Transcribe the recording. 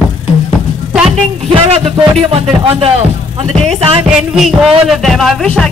Standing here on the podium on the dais, I'm envying all of them. I wish I